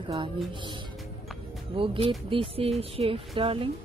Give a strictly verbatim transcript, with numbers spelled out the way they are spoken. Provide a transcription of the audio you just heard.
Guys. Wo geht diese Schiff, darling?